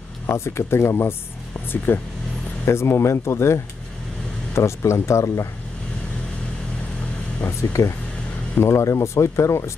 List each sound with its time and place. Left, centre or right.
0.3 s speech: left
1.9 s speech: left
2.6 s speech: left
7.6 s speech: left
8.6 s speech: left